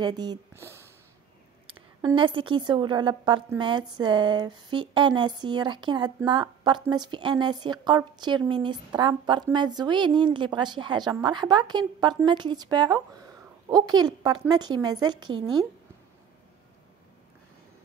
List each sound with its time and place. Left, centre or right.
0.0 s a woman's voice: centre